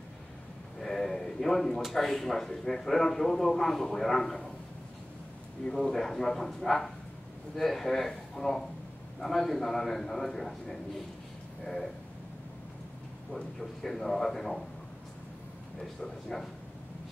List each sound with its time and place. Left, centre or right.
0.7 s a sound: centre
1.8 s a man's voice: centre
5.7 s a man's voice: centre
13.6 s a man's voice: centre
15.8 s a man's voice: centre